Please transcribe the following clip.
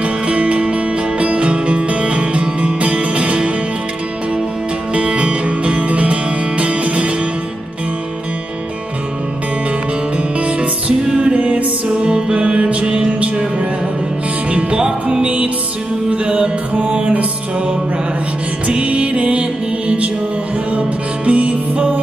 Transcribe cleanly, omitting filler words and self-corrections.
It's 2 days sober, ginger ale. You walk me to the corner store. I didn't need your help before.